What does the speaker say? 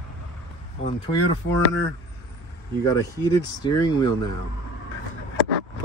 On Toyota 4Runner, you got a heated steering wheel now.